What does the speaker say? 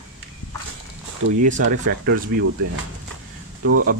तो ये सारे फैक्टर्स भी होते हैं। तो अब।